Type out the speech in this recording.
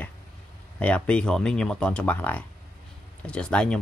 ហើយអាពីរក្រុមនេះខ្ញុំអត់ទាន់ច្បាស់ដែរតែជាក់ស្ដែងខ្ញុំ។